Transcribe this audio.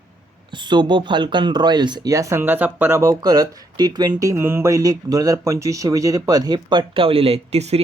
सोबो falcon Royals या संघाचा पराभव करत T20 Mumbai league 2025चे विजेतेपद हे पटकावलेले आहे. तिसरी.